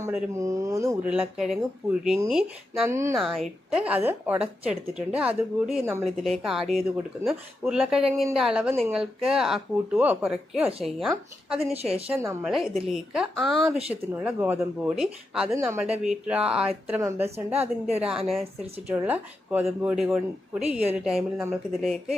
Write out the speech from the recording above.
നമ്മളൊരു 3 ഉരുളക്കിഴങ്ങ് പുഴുങ്ങി നന്നായിട്ട് അത് ഉടച്ചെടുത്തിട്ടുണ്ട്. അതുകൂടി നമ്മളിതിലേക്ക് ആഡ് ചെയ്ത് കൊടുക്കുന്നു. ഉരുളക്കിഴങ്ങിന്റെ അളവ് നിങ്ങൾക്ക് കൂട്ടുകയോ കുറയ്ക്കുകയോ ചെയ്യാം. അതിനുശേഷം നമ്മൾ ഇതിലേക്ക് ആവശ്യത്തിനുള്ള ഗോതമ്പ് പൊടി, അത് നമ്മുടെ വീട്ടിൽ എത്ര മെമ്പേഴ്സ് ഉണ്ട് അതിന്റെ ഒരു അനുസരിച്ചിട്ടുള്ള ഗോതമ്പ് പൊടി കൂടി ഈ ഒരു ടൈമിൽ നമ്മൾക്കിതിലേക്ക്.